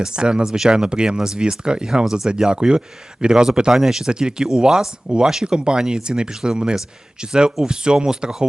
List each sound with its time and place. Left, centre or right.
0.0 s speech: centre